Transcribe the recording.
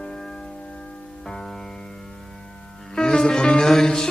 Nie zapominajcie.